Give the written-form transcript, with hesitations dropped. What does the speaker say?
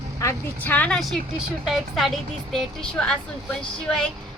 अगदी छान अशी टिश्यू टाईप साडी दिसते. टिश्यू असून पण शिवाय.